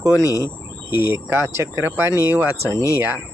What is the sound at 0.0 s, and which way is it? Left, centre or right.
Speech, right.